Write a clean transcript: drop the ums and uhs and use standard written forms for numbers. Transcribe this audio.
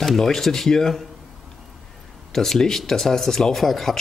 Dann leuchtet hier das Licht, das heißt, das Laufwerk hat